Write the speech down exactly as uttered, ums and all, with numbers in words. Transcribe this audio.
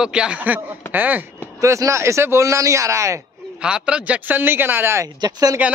तो क्या है, तो इसना इसे बोलना नहीं आ रहा है, हाथरस जंक्शन नहीं कहना आ रहा है, जंक्शन कहना।